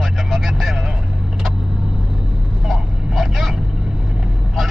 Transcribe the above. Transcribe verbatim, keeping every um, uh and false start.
Macam makan teh. Macam.